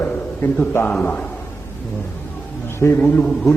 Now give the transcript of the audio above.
কিন্তু তা নয়। সেই ভুল।